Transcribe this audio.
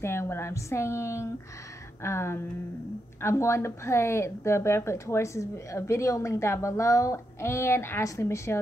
What I'm saying. I'm going to put the Barefoot Taurus's video link down below and Ashley Michelle.